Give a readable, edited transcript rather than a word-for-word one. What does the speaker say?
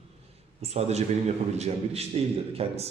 Bu sadece benim yapabileceğim bir iş değil dedi kendisi.